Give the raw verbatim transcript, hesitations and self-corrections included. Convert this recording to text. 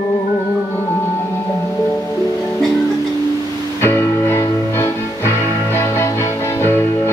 (no speech)